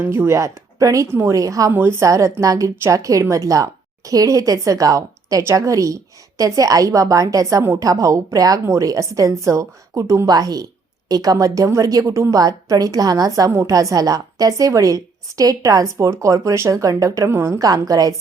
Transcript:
घेऊयात. प्रणित मोरे हा मूळचा रत्नागिरीच्या खेडमधला. खेड हे त्याचं गाव. त्याच्या घरी त्याचे आई बाबा आणि त्याचा मोठा भाऊ प्रयाग मोरे असं त्यांचं कुटुंब आहे. एका मध्यमवर्गीय कुटुंबात प्रणित लहानाचा मोठा झाला. त्याचे वडील state transport corporation conductor म्हणून काम करायचे.